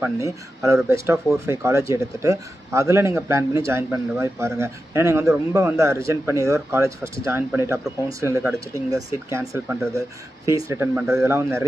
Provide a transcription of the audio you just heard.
பண்ணி அதில் ஒரு பெஸ்ட்டாக 4-5 காலேஜ் எடுத்துகிட்டு அதில் நீங்கள் பிளான் பண்ணி ஜாயின் பண்ணுற மாதிரி பாருங்கள். ஏன்னா நீங்கள் வந்து ரொம்ப வந்து அர்ஜென்ட் பண்ணி ஏதோ ஒரு college first join பண்ணிவிட்டு அப்புறம் கவுன்சிலிங்கில் கிடச்சிட்டு இங்கே சீட் கேன்சல் பண்ணுறது, ஃபீஸ் ரிட்டர்ன் பண்ணுறது, இதெல்லாம் வந்து நிறைய.